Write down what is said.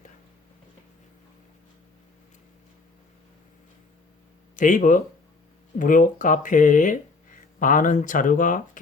네이버 무료 카페에 많은 자료가.